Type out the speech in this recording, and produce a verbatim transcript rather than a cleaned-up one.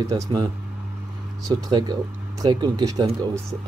Dass man so Dreck, Dreck und Gestank aus.